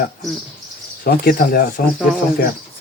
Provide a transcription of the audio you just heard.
27เท่าแล้ว 27 28